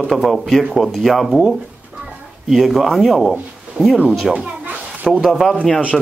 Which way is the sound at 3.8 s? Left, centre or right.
Left.